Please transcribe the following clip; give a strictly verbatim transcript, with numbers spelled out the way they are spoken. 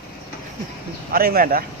អត់ទេមែនតា។